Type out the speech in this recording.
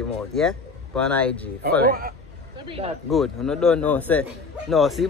Him out, yeah? On IG. Follow him. Good. You don't know, say. No, see.